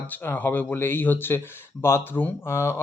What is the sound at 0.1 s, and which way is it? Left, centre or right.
Speech, left.